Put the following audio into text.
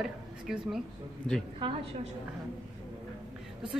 Excuse me. जी। हाँ, sure. तो।